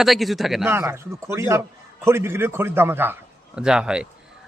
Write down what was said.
কিছু থাকে না। না না, শুধু খড়ি আর খড়ি বিক্রি, খড়ির দামে যা যা হয়।